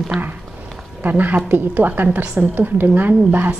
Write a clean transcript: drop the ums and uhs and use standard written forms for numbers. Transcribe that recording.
Karena hati itu akan tersentuh dengan bahasa.